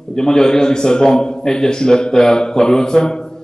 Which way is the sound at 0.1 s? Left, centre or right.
Centre.